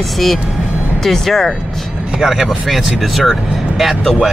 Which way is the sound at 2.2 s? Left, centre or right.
Centre.